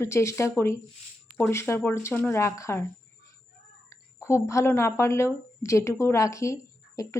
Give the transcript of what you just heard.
চেষ্টা করি পরিষ্কার পরিচ্ছন্ন রাখার। খুব ভালো না পারলেও যেটুকু রাখি একটু।